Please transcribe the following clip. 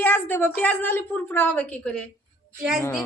পেঁয়াজ দেবো, পেঁয়াজ নাহলে পুরপুরা হবে কি করে? পেঁয়াজ দিয়ে।